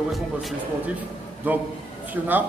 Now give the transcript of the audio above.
Récompense les sportifs. Donc, Fiona.